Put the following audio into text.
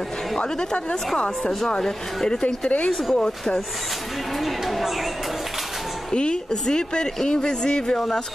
Olha o detalhe das costas, olha. Ele tem 3 gotas. E zíper invisível nas